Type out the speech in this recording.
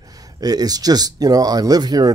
It's just, you know, I live here.